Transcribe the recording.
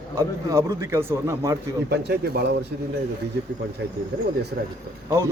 ಅಭಿವೃದ್ಧಿ ಕೆಲಸವನ್ನು ಮಾಡ್ತೀವಿ. ಈ ಪಂಚಾಯತಿ ಬಹಳ ವರ್ಷದಿಂದ ಇದು ಬಿಜೆಪಿ ಪಂಚಾಯತಿ ಅಂತಲೇ ಒಂದು ಹೆಸರಾಗಿತ್ತು. ಹೌದು.